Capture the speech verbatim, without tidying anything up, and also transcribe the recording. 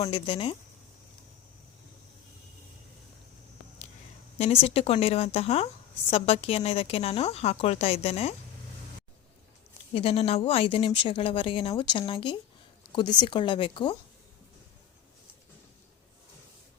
ಕೊಂಡಿದ್ದೇನೆ. ನೆನೆಸಿಟ್ಟುಕೊಂಡಿರುವಂತಹ ಸಬ್ಬಕ್ಕಿಯನ್ನು ಇದಕ್ಕೆ ನಾನು ಹಾಕ್ಕೊಳ್ತಾ ಇದ್ದೇನೆ. ಇದನ್ನು ನಾವು ಐದು ನಿಮಿಷಗಳವರೆಗೆ ನಾವು ಚೆನ್ನಾಗಿ ಕುದಿಸಿಕೊಳ್ಳಬೇಕು.